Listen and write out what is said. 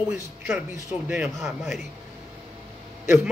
Always trying to be so damn high mighty. If